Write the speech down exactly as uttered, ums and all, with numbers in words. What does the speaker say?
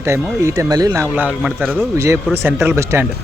Time. ಈ ಟೈಮಲ್ಲಿ ನಾವು ವ್ಲಾಗ್ ಮಾಡ್ತಾ ಇರೋದು ವಿಜಯಪುರ central bus stand.